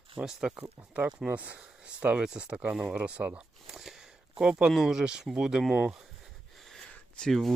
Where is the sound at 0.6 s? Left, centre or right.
Right.